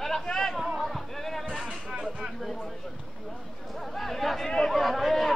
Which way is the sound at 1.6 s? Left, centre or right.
Right.